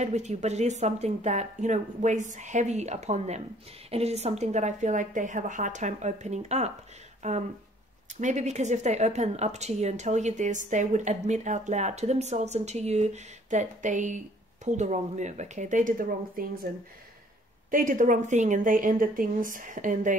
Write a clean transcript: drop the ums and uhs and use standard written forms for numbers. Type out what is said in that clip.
With you, but it is something that, you know, weighs heavy upon them. And it is something that I feel like they have a hard time opening up. Maybe because if they open up to you and tell you this, they would admit out loud to themselves and to you that they pulled the wrong move, okay? They did the wrong things and they did the wrong thing and they ended things and they